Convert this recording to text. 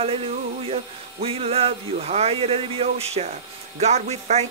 Hallelujah. We love you. Hallelujah. God, we thank